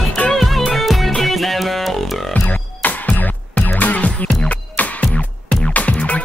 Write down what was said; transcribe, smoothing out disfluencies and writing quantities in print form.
Work is never over.